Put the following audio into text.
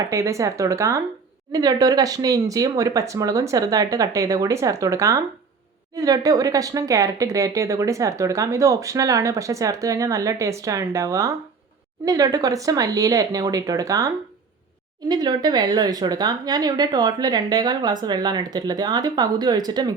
Cut ചെയ്ത് ചേർത്ത് കൊടുക്കാം. ഇനി ഇതിലോട്ട് ഒരു കഷ്ണം ഇഞ്ചിയും ഒരു പച്ചമുളകും ചെറുതായിട്ട് കട്ട് ചെയ്ത് കൂടി ചേർത്ത് കൊടുക്കാം. ഇതിലോട്ട് ഒരു കഷ്ണം ക്യാരറ്റ് ഗ്രേറ്റ് ചെയ്ത് കൂടി ചേർത്ത് കൊടുക്കാം. ഇത് ഓപ്ഷണലാണ്, പക്ഷേ ചേർത്ത് കഴിഞ്ഞാൽ നല്ല ടേസ്റ്റാണ് ഉണ്ടാവുക. ഇനി ഇതിലോട്ട് കുറച്ച് മല്ലിയില അരിഞ്ഞ കൂടി ഇട്ട് കൊടുക്കാം. ഇനി ഇതിലോട്ട് വെള്ളം ഒഴിച്ചു കൊടുക്കാം. ഞാനിവിടെ ടോട്ടൽ 2.25 ഗ്ലാസ് വെള്ളമാണ് എടുത്തിട്ടുള്ളത്. ആദ്യം പകുതി ഒഴിച്ചിട്ട് മിക്സ്